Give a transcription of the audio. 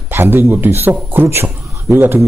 반대인 것도 있어? 그렇죠. 여기 같은